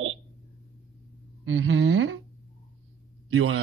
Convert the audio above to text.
Mm-hmm. Do you want